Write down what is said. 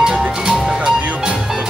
Κατά δύο.